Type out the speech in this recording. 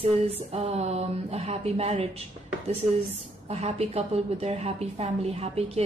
Is a happy marriage. This is a happy couple with their happy family, happy kids.